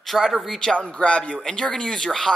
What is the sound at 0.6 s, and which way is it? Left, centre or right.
Speech, centre.